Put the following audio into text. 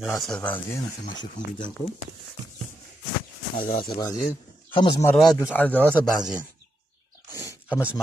دواسة البنزين مثل ما تشوفون قدامكم، هذا دواسة بنزين. 5 مرات دوس على دواسة بنزين، 5.